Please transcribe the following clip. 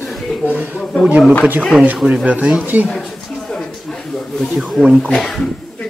Будем мы потихонечку, ребята, идти. Потихоньку.